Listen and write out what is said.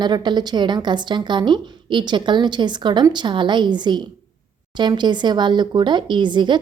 రొట్టెలు చేయడం కష్టం, కానీ ఈ చెక్కలను చేసుకోవడం చాలా ఈజీ. టైం చేసే వాళ్ళు కూడా ఈజీగా.